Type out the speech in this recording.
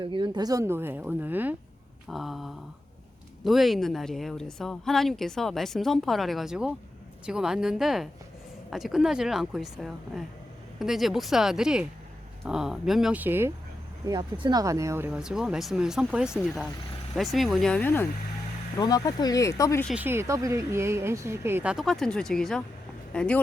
여기는 대전노회 오늘 노회 있는 날이에요. 그래서 하나님께서 말씀 선포하라 그래가지고 지금 왔는데 아직 끝나지를 않고 있어요. 예. 근데 이제 목사들이 몇 명씩 이 앞을 지나가네요. 그래가지고 말씀을 선포했습니다. 말씀이 뭐냐면은 로마 카톨릭, WCC, WEA, NCCK 다 똑같은 조직이죠. 예.